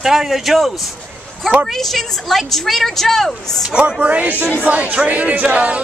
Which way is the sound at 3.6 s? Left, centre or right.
Right.